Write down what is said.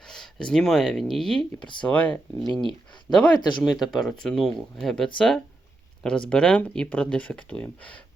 Знімає він її і присилає мені. Давайте ж ми тепер оцю нову ГБЦ розберемо і продефектуємо.